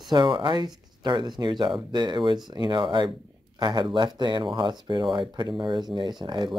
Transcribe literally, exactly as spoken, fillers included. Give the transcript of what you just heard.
So I start this new job. It was, you know, I, I had left the animal hospital. I put in my resignation. I